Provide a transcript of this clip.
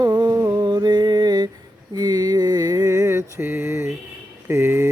গিয়েছে।